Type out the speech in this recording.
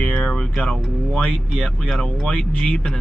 Here we've got a white, yep, we got a white Jeep and